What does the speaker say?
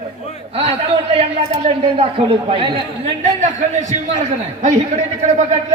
हा. आता म्हणलं यांना आता लंडन दाखवलंच पाहिजे. लंडन दाखवल्याशिवाय मार्ग नाही. मग इकडे तिकडे बघितलं.